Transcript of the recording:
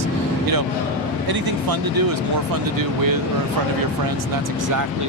You know, anything fun to do is more fun to do with or in front of your friends, and that's exactly